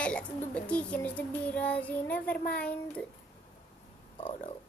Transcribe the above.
Έλα, θα τον πετύχαινες, δεν πειράζει. Never mind. Oh no.